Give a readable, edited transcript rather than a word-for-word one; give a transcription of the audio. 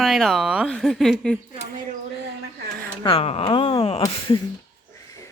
อะไรหรอ เราไม่รู้เรื่องนะคะ อ๋อ